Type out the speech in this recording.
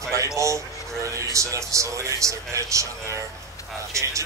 Play ball, where they use their facilities, their pitch and their changing.